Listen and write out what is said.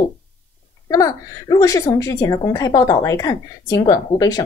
那么，如果是从之前的公开报道来看，尽管湖北省。